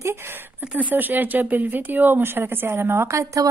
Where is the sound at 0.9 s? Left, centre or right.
Right.